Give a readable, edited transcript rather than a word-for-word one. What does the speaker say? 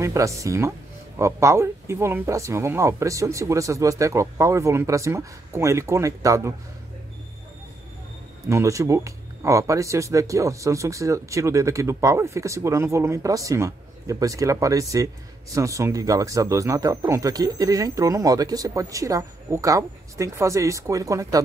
Para cima, ó, power e volume para cima. Vamos lá, ó, pressione e segura essas duas teclas, ó, power e volume para cima, com ele conectado no notebook. Ó, apareceu isso daqui, ó, Samsung, você tira o dedo aqui do power e fica segurando o volume para cima. Depois que ele aparecer Samsung Galaxy A12 na tela, pronto, aqui ele já entrou no modo. Aqui você pode tirar o cabo, você tem que fazer isso com ele conectado.